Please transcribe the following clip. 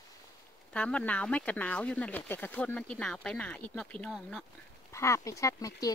ถามว่าหนาวไหมก็หนาวอยู่นั่นแหละ แต่ก็ทนมันจะหนาวไปหนาอีกเนาะพี่น้องเนาะ ภาพไม่ชัดไม่เจ